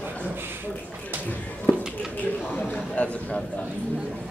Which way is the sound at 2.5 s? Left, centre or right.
Left.